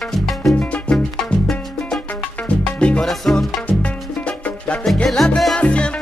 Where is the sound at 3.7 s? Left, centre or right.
Left.